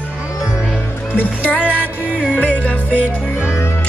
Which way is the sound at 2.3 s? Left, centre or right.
Left.